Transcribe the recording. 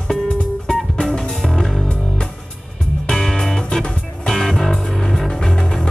(no speech)